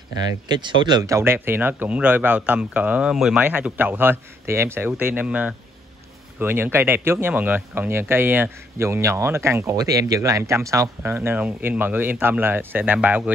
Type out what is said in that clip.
Cái số lượng chậu đẹp thì nó cũng rơi vào tầm cỡ mười mấy 20 chậu thôi. Thì em sẽ ưu tiên em gửi những cây đẹp trước nhé mọi người. Còn những cây dù nhỏ nó cằn cỗi thì em giữ lại em chăm sau. Nên mọi người yên tâm là sẽ đảm bảo gửi.